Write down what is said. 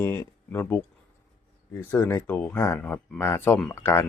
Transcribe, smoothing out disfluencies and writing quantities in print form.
โน้ตบุ๊ก Acer Nitro 5 นะครับ มาซ่อมอาการ